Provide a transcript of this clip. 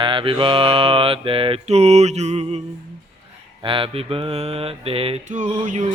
Happy birthday to you. Happy birthday to you.